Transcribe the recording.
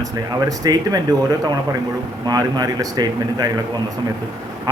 മനസ്സിലായി. അവരുടെ സ്റ്റേറ്റ്മെൻറ്റ് ഓരോ തവണ പറയുമ്പോഴും മാറി മാറിയുള്ള സ്റ്റേറ്റ്മെൻറ്റും കാര്യങ്ങളൊക്കെ വന്ന സമയത്ത്.